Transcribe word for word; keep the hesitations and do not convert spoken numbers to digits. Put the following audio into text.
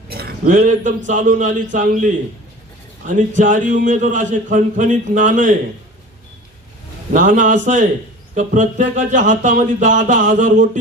वेळ एकदम चालून आली चांगली आणि चारी उमेदवार असे खणखणीत नाणं आहे. नाणं असं आहे का प्रत्येकाच्या हातामध्ये दहा दहा हजार रोटी.